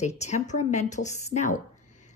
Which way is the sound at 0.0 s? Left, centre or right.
Left.